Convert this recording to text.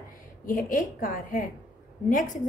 यह एक कार है। नेक्स्ट।